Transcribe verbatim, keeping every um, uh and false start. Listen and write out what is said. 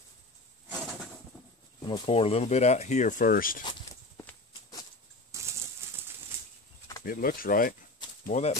I'm gonna pour a little bit out here first. It looks right. Boy, that